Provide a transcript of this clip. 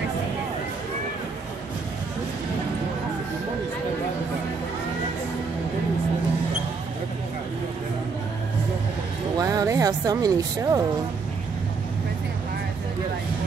Wow, they have so many shows.